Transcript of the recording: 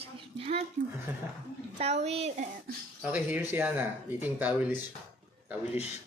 Tawi. Okay, here's Yana eating tawilis. Tawilish.